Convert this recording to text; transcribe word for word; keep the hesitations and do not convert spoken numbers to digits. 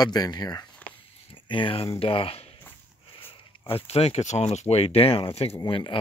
I've been here, and uh, I think it's on its way down. I think it went up.